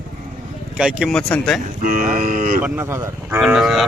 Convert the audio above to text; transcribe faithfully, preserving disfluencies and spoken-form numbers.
काय किंमत सांगताय? पन्नास हजार. पन्नास हजार.